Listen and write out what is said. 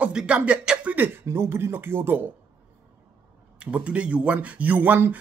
Of the Gambia every day. Nobody knock your door. But today you want.